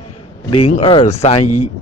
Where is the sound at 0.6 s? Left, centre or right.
Left.